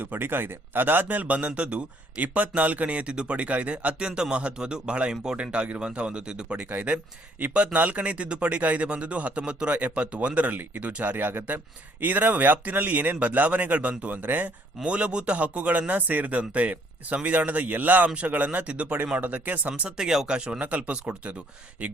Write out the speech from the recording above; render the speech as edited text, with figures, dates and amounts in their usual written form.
ತಿದ್ದುಪಡಿ ಕಾಯ್ದೆ. ಅದಾದ್ಮೇಲೆ ಬಂದಂತದ್ದು 24ನೆಯ ತಿದ್ದುಪಡಿ ಕಾಯ್ದೆ. ಅತ್ಯಂತ ಮಹತ್ವದ್ದು, ಬಹಳ ಇಂಪಾರ್ಟೆಂಟ್ ಆಗಿರುವಂತಹ ಒಂದು ತಿದ್ದುಪಡಿ ಕಾಯ್ದೆ. 24ನೇ ತಿದ್ದುಪಡಿ ಕಾಯ್ದೆ ಬಂದದ್ದು 1971ರಲ್ಲಿ ಇದು ಜಾರಿ ಆಗುತ್ತೆ. ಇದರ ವ್ಯಾಪ್ತಿನಲ್ಲಿ ಏನೇನು ಬದಲಾವಣೆಗಳು ಬಂತು ಅಂದ್ರೆ, ಮೂಲಭೂತ ಹಕ್ಕುಗಳನ್ನ ಸೇರಿದಂತೆ ಸಂವಿಧಾನದ ಎಲ್ಲಾ ಅಂಶಗಳನ್ನ ತಿದ್ದುಪಡಿ ಮಾಡೋದಕ್ಕೆ ಸಂಸತ್ತಿಗೆ ಅವಕಾಶವನ್ನ ಕಲ್ಪಿಸ್ಕೊಡ್ತದ್ದು. ಈ.